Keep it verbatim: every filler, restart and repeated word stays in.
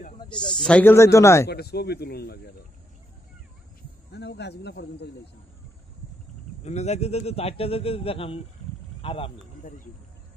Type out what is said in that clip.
Cycle যাইতো নাই। কয়টা ছবি তুলন লাগে আর। না না, ও গাছগুলো পর্যন্ত গেছে। এমনি যাইতে যাইতে চারটা যাইতে দেখাম আরাম নেই।